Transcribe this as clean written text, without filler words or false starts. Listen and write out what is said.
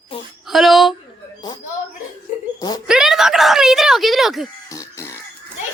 Hello, നോക്കണം നോക്കണം, ഇതിലോക്ക് ഇതിലോക്ക്.